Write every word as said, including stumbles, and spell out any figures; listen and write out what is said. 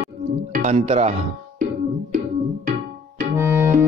अंतरा।